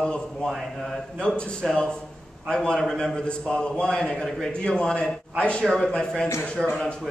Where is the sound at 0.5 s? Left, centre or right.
Centre.